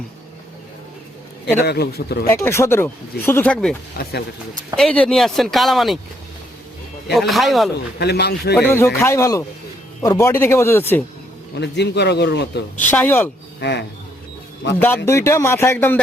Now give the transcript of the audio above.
এটা 1,17,000 ভাই। 1,17,000। সুযোগ থাকবে? আছে, হালকা সুযোগ। এই যে নিয়ে আসছেন কালামানিক, ও খাই ভালো। খালি মাংস। ওটা বলছি, ও খাই ভালো, ওর বডি দেখে বোঝা যাচ্ছে। মানে জিম করা গরুর মতো। শাহিওয়াল। হ্যাঁ। দাঁত দুইটা, মাথা একদম।